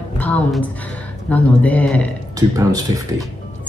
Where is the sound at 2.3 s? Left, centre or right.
Centre.